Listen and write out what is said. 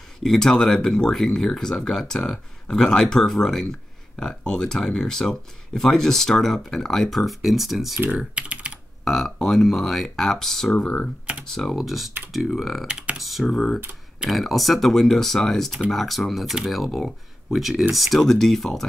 You can tell that I've been working here because I've got iPerf running all the time here. So if I just start up an iPerf instance here on my app server, so we'll just do a server, and I'll set the window size to the maximum that's available, which is still the default.